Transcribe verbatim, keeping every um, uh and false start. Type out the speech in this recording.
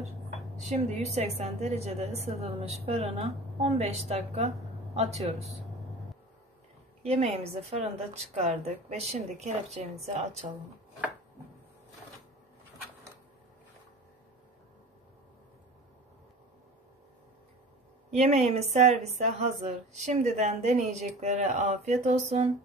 Şimdi yüz seksen derecede ısıtılmış fırına on beş dakika atıyoruz. Yemeğimizi fırında çıkardık ve şimdi kelepçemizi açalım. Yemeğimiz servise hazır. Şimdiden deneyeceklere afiyet olsun.